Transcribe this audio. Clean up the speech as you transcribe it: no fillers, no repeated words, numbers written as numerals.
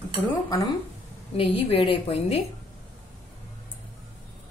ఇప్పుడు మనం నెయ్యి వేడైపోయింది.